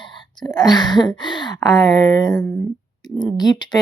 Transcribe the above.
আর gift.